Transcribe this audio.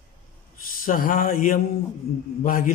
6 M भागिले.